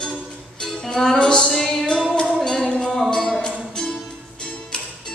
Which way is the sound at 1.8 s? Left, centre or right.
Left.